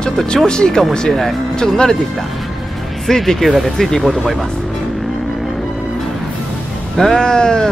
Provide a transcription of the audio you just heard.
ちょっと調子いいかもしれない。ちょっと慣れてきた。ついていけるだけついていこうと思います。